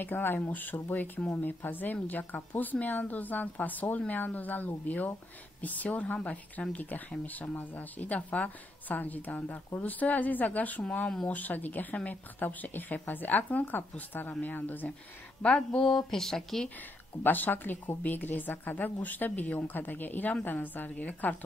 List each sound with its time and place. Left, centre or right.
0.0 s a woman's voice: left
15.4 s a sound: centre
17.2 s a woman's voice: left